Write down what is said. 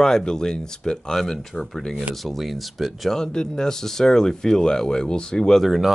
A lean spit. I'm interpreting it as a lean spit. John didn't necessarily feel that way. We'll see whether or not.